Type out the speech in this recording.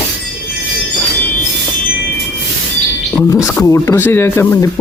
ഒന്ന് സ്കൂട്ടർ ശരിയാക്കാൻ വേണ്ടി.